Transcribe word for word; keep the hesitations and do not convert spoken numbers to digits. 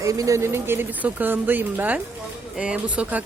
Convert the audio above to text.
Eminönü'nün gene bir sokağındayım ben. Ee, bu sokak.